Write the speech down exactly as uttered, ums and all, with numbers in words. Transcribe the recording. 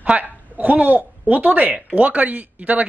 はい。この音でお分かりいただけ